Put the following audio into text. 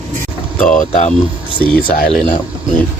ต่อตามสีสายเลยนะครับนี่